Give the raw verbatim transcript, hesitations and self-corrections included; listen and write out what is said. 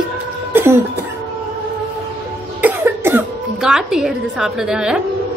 காட்டு ஏறுது சாப்பிட்றதுனால.